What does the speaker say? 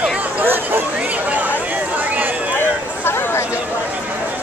How do I find it?